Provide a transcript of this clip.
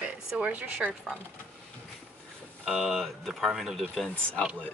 So where's your shirt from? Department of Defense outlet.